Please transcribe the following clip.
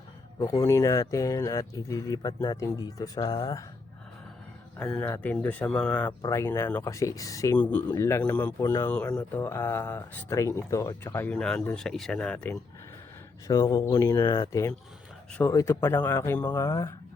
Kukunin natin at ililipat natin dito sa ano natin, do sa mga fry na ano, kasi same lang naman po ng ano to, strain ito at saka yun na andun sa isa natin. So kukunin na natin. So ito pa lang aking mga